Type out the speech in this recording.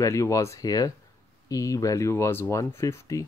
Value was here, E value was 150.